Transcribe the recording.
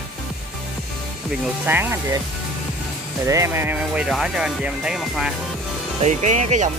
Nó bị ngược sáng anh chị. Thì để em quay rõ cho anh chị em mình thấy cái mặt hoa. Thì cái dòng.